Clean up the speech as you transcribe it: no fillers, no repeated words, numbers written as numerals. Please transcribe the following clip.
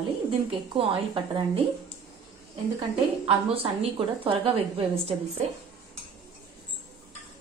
దీనికి ఎక్కువ ఆయిల్ పట్టదండి, ఎందుకంటే ఆల్మోస్ట్ అన్నీ కూడా త్వరగా వేగిపోయే వెజిటేబుల్సే.